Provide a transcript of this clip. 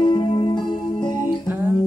(no speech)